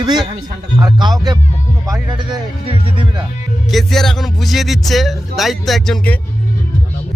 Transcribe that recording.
দিবি আর কাউকে কোনো বাড়ি টাড়িতে খিচুড়ি টিচুড়ি দিবি না। কেসিয়ার এখন বুঝিয়ে দিচ্ছে দায়িত্ব একজনকে।